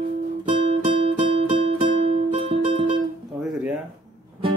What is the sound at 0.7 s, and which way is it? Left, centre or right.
Music, right.